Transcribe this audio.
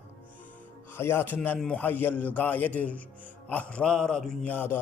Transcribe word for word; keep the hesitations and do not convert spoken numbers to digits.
Hayatın en muhayyel gayedir, ahrara dünyada.